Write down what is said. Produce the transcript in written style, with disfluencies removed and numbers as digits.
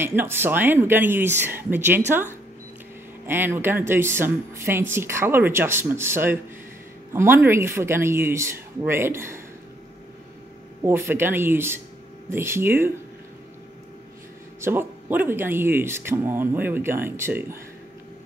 Not cyan, we're going to use magenta, and we're going to do some fancy color adjustments. So I'm wondering if we're going to use red or if we're going to use the hue. So what are we going to use? Come on, where are we going to?